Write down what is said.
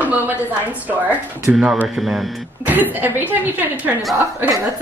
MoMA Design Store. Do not recommend. Because every time you try to turn it off, okay, that's